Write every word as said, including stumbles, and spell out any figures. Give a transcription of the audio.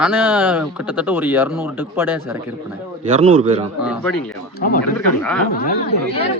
நானே கிட்டத்தட்ட ஒரு இரநூறு டெக் பாடியா இறக்கிருப்பேன். இரநூறு பேரா? ஆமா.